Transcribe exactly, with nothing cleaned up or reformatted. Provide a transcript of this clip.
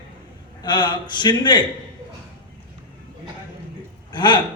अ, शिंदे. हां.